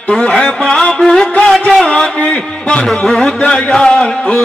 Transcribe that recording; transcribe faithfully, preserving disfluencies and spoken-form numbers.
तू है बाबू का जानी प्रभु दयाल।